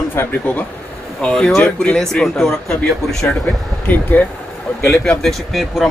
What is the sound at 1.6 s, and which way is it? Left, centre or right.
Speech, centre.